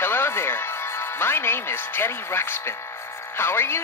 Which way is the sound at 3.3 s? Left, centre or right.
Left.